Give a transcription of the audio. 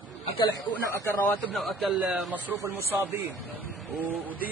أكل حقوقنا وأكل رواتبنا وأكل مصروف المصابين.